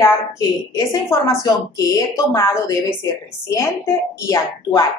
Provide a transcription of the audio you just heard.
Que esa información que he tomado debe ser reciente y actual.